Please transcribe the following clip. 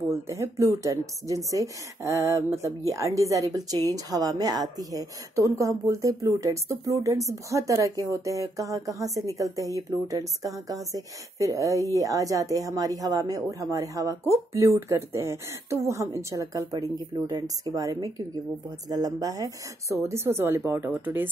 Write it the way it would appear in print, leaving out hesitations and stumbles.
बोलते हैं पोल्यूटेंट्स, जिनसे मतलब ये अनडिजायरेबल चेंज हवा में आती है, तो उनको हम बोलते हैं पोल्यूटेंट्स। तो पोल्यूटेंट्स बहुत तरह के होते हैं, कहाँ कहाँ से निकलते हैं ये पोल्यूटेंट्स, कहाँ कहाँ से फिर ये आ जाते हैं हमारी हवा में और हमारे हवा को पोल्यूट करते हैं। तो वो हम इंशाल्लाह कल पढ़ेंगे पोल्यूटेंट्स के बारे में, क्योंकि वो बहुत ज़्यादा लंबा है। So this was all about our today's।